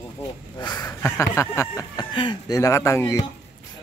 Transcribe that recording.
Hindi nakatanggi.